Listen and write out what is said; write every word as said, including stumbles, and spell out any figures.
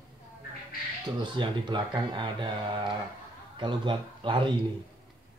Terus yang di belakang ada kalau buat lari ini.